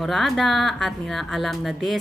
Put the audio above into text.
Morada at nila Alam na Des.